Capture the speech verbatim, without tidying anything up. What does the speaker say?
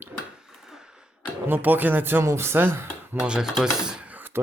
Ну, поки на цьому все. Може, хтось, хтось.